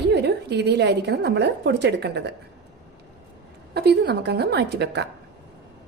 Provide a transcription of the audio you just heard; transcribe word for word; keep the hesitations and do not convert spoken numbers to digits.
ഈ ഒരു രീതിയിലായിരിക്കണം നമ്മൾ പൊടിച്ചെടുക്കേണ്ടത്. അപ്പോൾ ഇത് നമുക്കങ്ങ് മാറ്റി വെക്കാം.